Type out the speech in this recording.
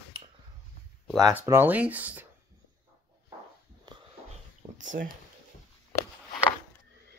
Last but not least, let's see.